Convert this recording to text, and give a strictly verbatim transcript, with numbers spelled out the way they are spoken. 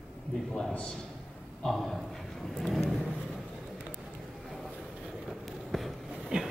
Be blessed. Amen.